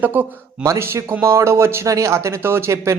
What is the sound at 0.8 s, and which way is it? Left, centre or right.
Speech, right.